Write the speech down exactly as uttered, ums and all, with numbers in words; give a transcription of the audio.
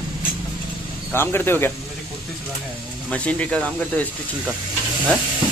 काम करते हो क्या? मेरी कुर्ती सिलाने आया हूँ। मशीनरी का काम करते हो, स्टिचिंग का है?